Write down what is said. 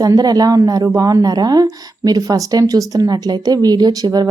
అందరు ఎలా ఉన్నారు? బాగున్నారా? మీరు ఫస్ట్ టైం చూస్తున్నట్లయితే వీడియో చివరి